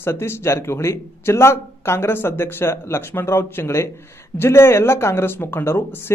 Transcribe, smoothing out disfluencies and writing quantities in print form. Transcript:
ಸತೀಶ್ ಜಾರಕಿಹೊಳಿ, ಜಿಲ್ಲಾ ಕಾಂಗ್ರೆಸ್ ಅಧ್ಯಕ್ಷ ಲಕ್ಷ್ಮಣರಾವ್ ಚಿಂಗಳೆ, ಜಿಲ್ಲೆಯ ಎಲ್ಲ ಕಾಂಗ್ರೆಸ್ ಮುಖಂಡರು.